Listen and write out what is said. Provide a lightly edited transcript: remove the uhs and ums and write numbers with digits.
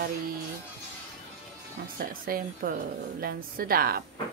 Kari. Masak simple dan sedap.